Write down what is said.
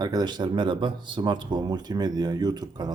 Arkadaşlar merhaba. SmartGo Multimedya YouTube kanalı.